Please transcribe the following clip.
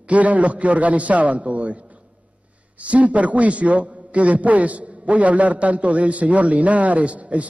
Que eran los que organizaban todo esto. Sin perjuicio que después voy a hablar tanto del señor Linares, el